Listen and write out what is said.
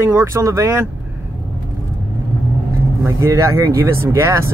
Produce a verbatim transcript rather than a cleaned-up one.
Works on the van. I'm gonna get it out here and give it some gas.